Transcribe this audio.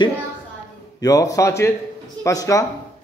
Yox, Sakit. Başqa?